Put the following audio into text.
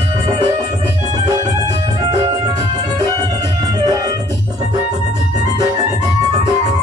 (no speech)